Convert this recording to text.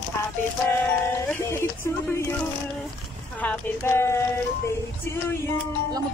Happy birthday to you. Happy birthday to you.